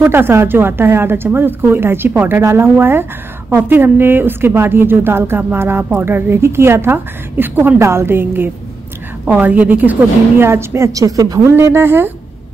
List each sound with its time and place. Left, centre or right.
0.0 s a woman's voice: right
10.4 s a woman's voice: right
11.0 s a woman's voice: right
11.5 s a woman's voice: right